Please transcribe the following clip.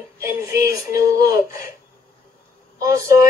and V's new look. Also,